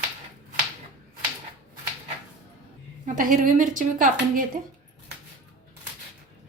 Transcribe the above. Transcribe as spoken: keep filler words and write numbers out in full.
आता हिरवी मिरची मी कापून घेते.